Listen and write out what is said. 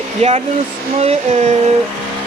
Yerden ısıtmayı.